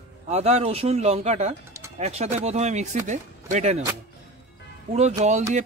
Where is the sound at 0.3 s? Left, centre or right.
Right.